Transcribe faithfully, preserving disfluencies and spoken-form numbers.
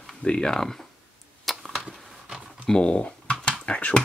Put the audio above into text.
The um, more actual